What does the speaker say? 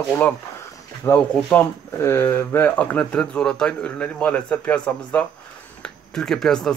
Olan Roaccutane ve Aknetrent Zoretanin ürünleri maalesef piyasamızda, Türkiye piyasasında.